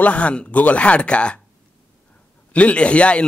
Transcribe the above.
Howlahan gogolxaadhka ah lil ixyaai.